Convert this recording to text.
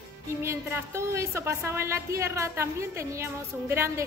Y mientras todo eso pasaba en la Tierra, también teníamos un gran